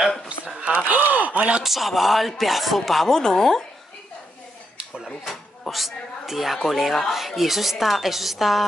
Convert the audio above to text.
Ostras. ¡Ah! ¡Hola, chaval! Pedazo pavo, ¿no? Por la luz. Hostia, colega. Y eso está.